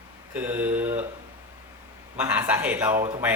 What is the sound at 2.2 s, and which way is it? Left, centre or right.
A man's voice, centre.